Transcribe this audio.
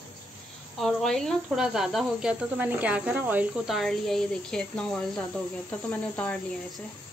और ऑयल ना थोड़ा ज़्यादा हो गया था तो मैंने क्या करा, ऑयल को उतार लिया। ये देखिए इतना ऑयल ज़्यादा हो गया था तो मैंने उतार लिया इसे।